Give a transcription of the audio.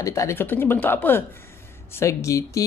Dia tak ada. Contohnya bentuk apa? Segitiga.